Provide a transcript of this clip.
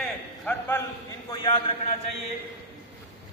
हर पल इनको याद रखना चाहिए।